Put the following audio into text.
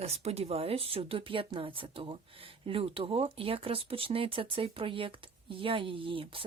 Сподіваюсь, що до 15 лютого, як розпочнеться цей проєкт, я її все.